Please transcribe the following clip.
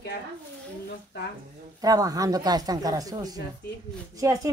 No está. Trabajando acá está en cara sucia. Sí, así.